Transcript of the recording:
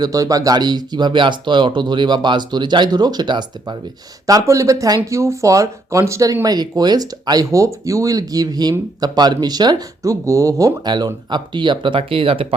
বেরোতে হয় বা গাড়ি কীভাবে আসতে হয়, অটো ধরে বা বাস ধরে, যাই ধরে হোক সেটা আসতে পারবে। তারপর লিখবে, "Thank you for considering my request. I hope you will give him the permission to go home alone." আপনি আপনার তাকে যাতে